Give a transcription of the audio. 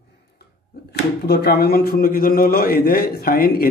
প্রদত্ত টার্মের মান শূন্য কি জন্য হলো? এই যে সাইন।